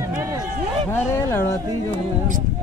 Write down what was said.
अरे लड़ाती जो।